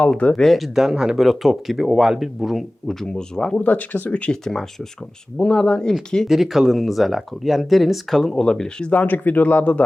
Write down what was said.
Ve cidden hani böyle top gibi oval bir burun ucumuz var. Burada açıkçası 3 ihtimal söz konusu. Bunlardan ilki deri kalınlığınızla alakalı. Yani deriniz kalın olabilir. Biz daha önceki videolarda da